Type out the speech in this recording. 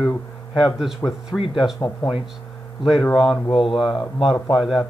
Have this with 3 decimal points. Later on we'll modify that.